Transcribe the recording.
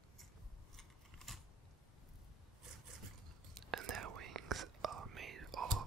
And their wings are made of